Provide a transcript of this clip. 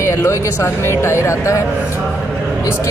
Alloy के साथ में टायर आता है। इसकी।